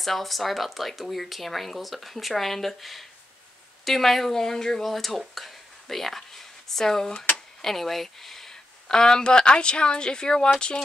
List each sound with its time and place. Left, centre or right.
0.0 s a woman's voice: centre; by 10.5 s left